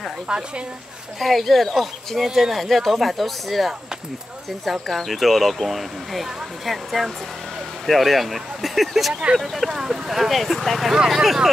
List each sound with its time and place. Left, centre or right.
0.3 s speech: right
1.2 s speech: centre
2.2 s speech: centre
2.5 s speech: centre
4.8 s speech: centre
10.1 s speech: centre